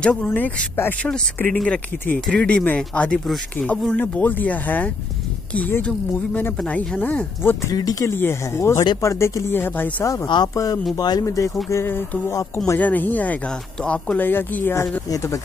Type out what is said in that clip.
जब उन्होंने एक स्पेशल स्क्रीनिंग रखी थी 3D में आदिपुरुष की। अब उन्होंने बोल दिया है कि ये जो मूवी मैंने बनाई है ना वो 3D के लिए है, वो बड़े पर्दे के लिए है। भाई साहब आप मोबाइल में देखोगे तो वो आपको मजा नहीं आएगा, तो आपको लगेगा कि यार ये तो।